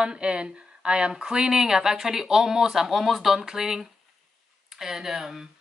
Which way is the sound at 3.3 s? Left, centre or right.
Centre.